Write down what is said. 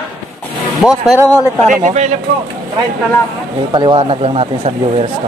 Boss, pera mo ulit na ano mo. Develop ko. Right na lang. Ipaliwanag lang natin sa viewers to.